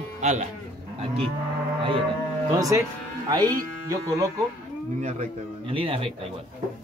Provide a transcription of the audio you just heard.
Ala, aquí, ahí está. Entonces, ahí yo coloco línea recta, igual, ¿no? En línea recta igual.